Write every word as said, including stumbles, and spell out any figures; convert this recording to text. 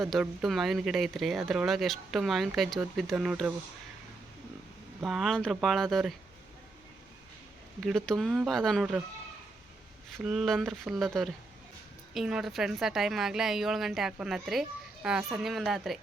ದೊಡ್ಡ ಮಾವಿನ ಗಿಡ ಐತ್ರಿ, ಅದ್ರೊಳಗೆ ಎಷ್ಟು ಮಾವಿನಕಾಯಿ ಜೋತ್ ಬಿದ್ದಾವ ನೋಡ್ರಿ ಅವು. ಭಾಳ ಅಂದ್ರೆ ಭಾಳ ಅದಾವ್ರಿ, ಗಿಡ ತುಂಬ ಅದಾವ ನೋಡ್ರಿ, ಫುಲ್ ಅಂದ್ರೆ ಫುಲ್ ಅದಾವ್ರಿ. ಈಗ ನೋಡ್ರಿ ಫ್ರೆಂಡ್ಸ, ಟೈಮ್ ಆಗಲೇ ಏಳು ಗಂಟೆ ಹಾಕೊಂಡತ್ರಿ, ಸಂಜೆ ಮುಂದೆ ಆತ್ರಿ.